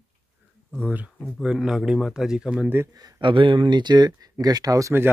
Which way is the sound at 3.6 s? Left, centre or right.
Right.